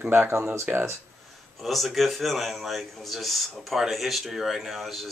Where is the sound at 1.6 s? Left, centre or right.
Centre.